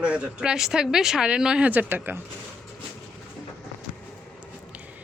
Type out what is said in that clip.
Price থাকবে 9,500 টাকা।